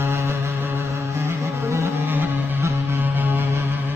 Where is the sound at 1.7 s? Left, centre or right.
Right.